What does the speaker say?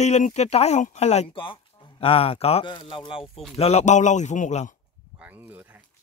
Lên cái trái không hay là? Cũng có. À có. Lâu lâu phun. Lâu lâu bao lâu thì phun một lần? Khoảng nửa tháng.